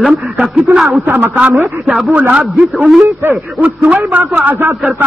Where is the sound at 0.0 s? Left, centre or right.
Centre.